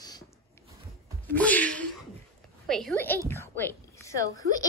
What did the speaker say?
Wait, who ate? Wait, so who ate?